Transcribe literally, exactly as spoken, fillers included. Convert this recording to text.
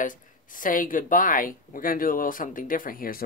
Say goodbye, we're gonna do a little something different here. So.